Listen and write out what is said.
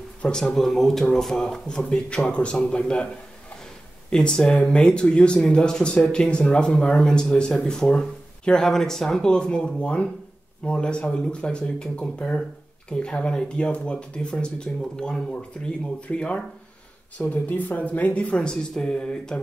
For example, a motor of a big truck or something like that. It's made to use in industrial settings and rough environments, as I said before. Here I have an example of mode 1, more or less how it looks like, so you can compare, you can have an idea of what the difference between mode 1 and mode 3 are. So the main difference is that